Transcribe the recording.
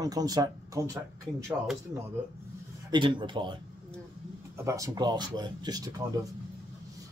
And contact King Charles, didn't I? But he didn't reply about some glassware, just to kind of.